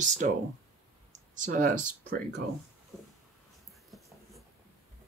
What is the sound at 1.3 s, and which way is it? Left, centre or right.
Speech, right.